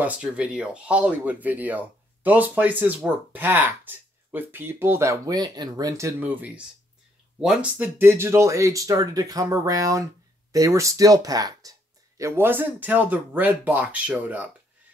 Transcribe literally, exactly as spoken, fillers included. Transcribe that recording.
Blockbuster Video, Hollywood Video. Those places were packed with people that went and rented movies. Once the digital age started to come around, they were still packed. It wasn't till the Redbox showed up.